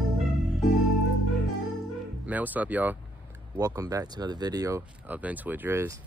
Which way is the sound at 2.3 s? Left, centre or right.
Centre.